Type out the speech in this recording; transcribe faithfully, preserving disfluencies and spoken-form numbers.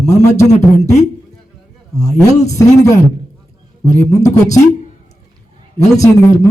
మన మధ్య ఉన్నటువంటి ఆ, ఎల్ శ్రీని గారు మరి ముందుకొచ్చి, ఎల్ శ్రీని గారు.